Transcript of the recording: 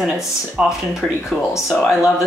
And it's often pretty cool. So I love